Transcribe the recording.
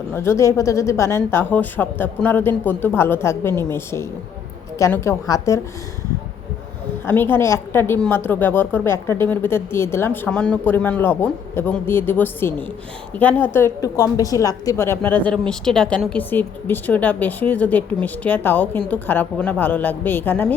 যদি এই পথে যদি বানান তাও সপ্তাহ 15 দিন পর্যন্ত ভালো থাকবে নিমেষেই। কেন কেউ হাতের আমি এখানে একটা ডিম মাত্র ব্যবহার করবো। একটা ডিমের ভিতর দিয়ে দিলাম সামান্য পরিমাণ লবণ এবং দিয়ে দেবো চিনি। এখানে হয়তো একটু কম বেশি লাগতে পারে, আপনারা যারা মিষ্টিটা কেন কি মিষ্টিটা বেশি যদি একটু মিষ্টি হয় তাও কিন্তু খারাপ হবে না, ভালো লাগবে। এখানে আমি